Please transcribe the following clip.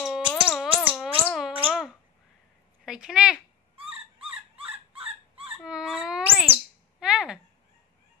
ស្រីឈ្នះអូយហា។